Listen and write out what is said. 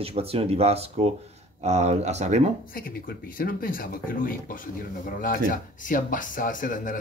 Partecipazione di Vasco a Sanremo? Sai che mi colpisce? Non pensavo che lui, posso dire una parolaccia, si abbassasse ad andare.